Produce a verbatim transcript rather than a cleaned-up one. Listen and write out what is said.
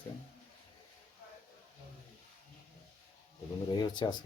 তো বন্ধুরা, এই হচ্ছে আজকে।